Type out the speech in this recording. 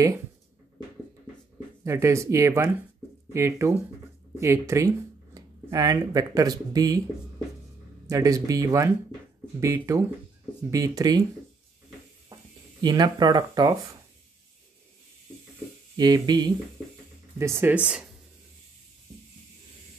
That is A1, A2, A3, and vectors B, that is B1, B2, B3, inner product of AB. This is